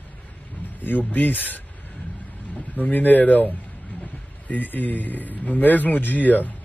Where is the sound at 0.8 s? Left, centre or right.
Left.